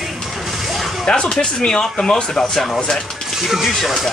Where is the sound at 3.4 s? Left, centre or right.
Centre.